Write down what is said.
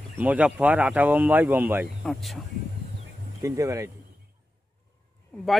মোজাফফর, আটা বোম্বাই, বোম্বাই। আচ্ছা, তিনটে ভ্যারাইটি।